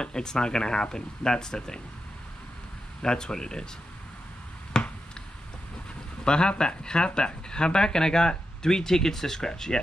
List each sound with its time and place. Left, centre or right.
0.0 s speech: centre
3.0 s speech: centre
4.7 s finger snapping: left
6.2 s speech: left